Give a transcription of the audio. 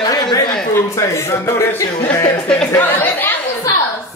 Baby food taste. I know that shit was nasty as hell. Applesauce.